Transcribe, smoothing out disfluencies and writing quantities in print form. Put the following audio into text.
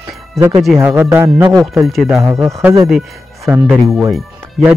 ځکه چې هغه دا نه غوښتل چې د هغه ښځه دې سندرې ووایي یا.